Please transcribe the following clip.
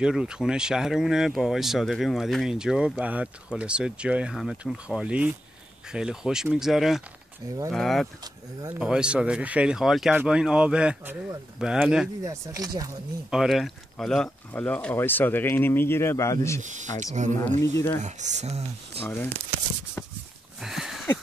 یه رودخونه شهرمونه، با آقای صادقی اومدیم اینجا. بعد خلاصه جای همتون خالی، خیلی خوش می‌گذره. بعد آقای صادقی خیلی حال کرد با این آبه. بله. در سطح جهانی. آره. حالا آقای صادقی اینی می‌گیره، بعدش از من می‌گیره. احسن. آره.